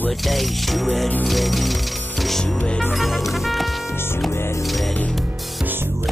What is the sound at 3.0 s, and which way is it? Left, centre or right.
Music, centre.